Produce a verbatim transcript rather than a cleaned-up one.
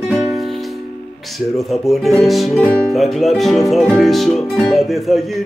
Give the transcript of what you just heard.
Ξέρω θα πονέσω, θα κλάψω, θα βρίσω, μα δεν θα γυρίσω.